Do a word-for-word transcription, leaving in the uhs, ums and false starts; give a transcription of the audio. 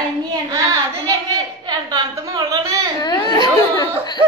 രണ്ടാമത്തെ മോളാണ്.